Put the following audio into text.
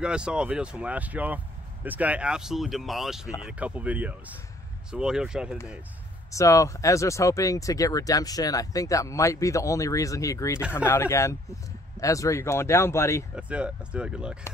You guys saw videos from last year. This guy absolutely demolished me in a couple videos. So we're here to try to hit an ace. So Ezra's hoping to get redemption. I think that might be the only reason he agreed to come out again. Ezra, you're going down, buddy. Let's do it. Let's do it. Good luck.